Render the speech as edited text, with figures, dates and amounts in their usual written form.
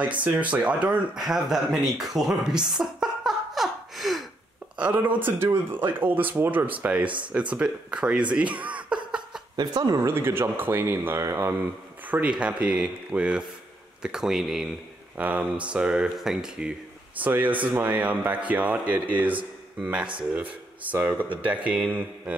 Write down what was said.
Like, seriously, I don't have that many clothes. I don't know what to do with, like, all this wardrobe space. It's a bit crazy. They've done a really good job cleaning, though. I'm pretty happy with the cleaning. So thank you. So yeah, this is my backyard. It is massive. So I've got the decking.